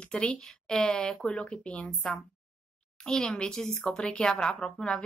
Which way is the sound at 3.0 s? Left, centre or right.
Centre.